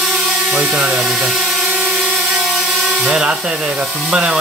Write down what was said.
ಹೋಯ್ತು ನೋಡಿ, ಅಲ್ಲಿದೆ ಮೇಲೆ ಆಡ್ತಾ ಇದೆ ಈಗ ತುಂಬಾನೇ.